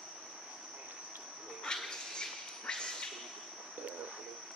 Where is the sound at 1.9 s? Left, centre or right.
Left.